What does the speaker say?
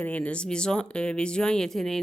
Vizyon yeteneğiniz.